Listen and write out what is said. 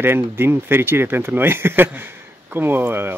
Din fericire pentru noi. Cum